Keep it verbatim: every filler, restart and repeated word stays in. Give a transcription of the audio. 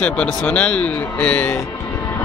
Personal eh,